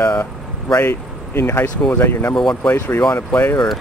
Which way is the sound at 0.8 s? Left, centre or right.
Left.